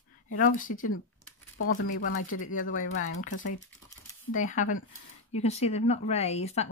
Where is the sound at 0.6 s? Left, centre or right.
Left.